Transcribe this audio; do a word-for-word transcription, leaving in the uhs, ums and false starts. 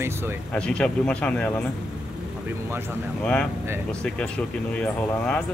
Abençoe. A gente abriu uma janela, né? Abrimos uma janela. Não é? É. Você que achou que não ia rolar nada.